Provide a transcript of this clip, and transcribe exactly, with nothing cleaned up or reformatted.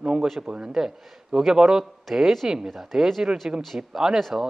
놓은 것이 보이는데 이게 바로 돼지입니다. 돼지를 지금 집 안에서.